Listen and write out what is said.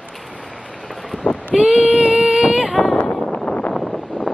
Yeehaw.